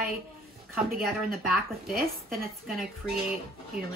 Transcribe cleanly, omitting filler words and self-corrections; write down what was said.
I come together in the back with this, then it's gonna create, you know,